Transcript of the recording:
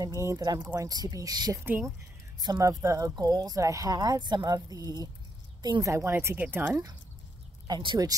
Mean that I'm going to be shifting some of the goals that I had, some of the things I wanted to get done and to